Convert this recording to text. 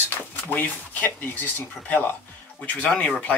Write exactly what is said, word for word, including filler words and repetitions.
We've kept the existing propeller, which was only replaced.